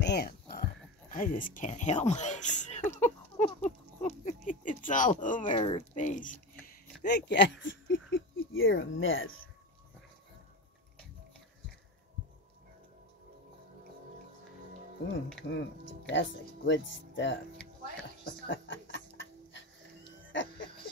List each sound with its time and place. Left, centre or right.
0.0 s a sound: left
5.5 s speech: left
7.0 s speech: left
15.4 s speech: left
18.2 s music: left
20.3 s a sound: left